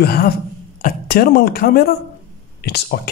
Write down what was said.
You have a thermal camera, it's okay.